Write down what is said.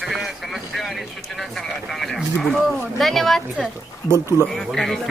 सगळ्या समस्या आणि सूचना सांगा चांगल्या. हो, धन्यवाद सर. बोल तुला.